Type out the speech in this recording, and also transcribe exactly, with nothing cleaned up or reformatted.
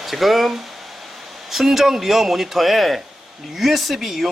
지금 순정 rear 모니터에 USB 이용.